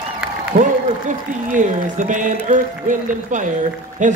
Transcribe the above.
For over 50 years, the band Earth, Wind, and Fire has